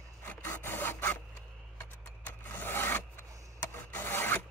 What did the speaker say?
(no speech)